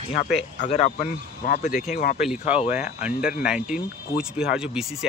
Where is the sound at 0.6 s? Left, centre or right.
Left.